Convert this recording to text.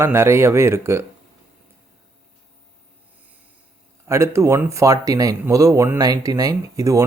நிறையவே இருக்குது. அடுத்து 149, மொதல் 199, இது.